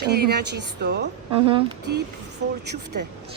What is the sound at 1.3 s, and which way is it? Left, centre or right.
Speech, centre.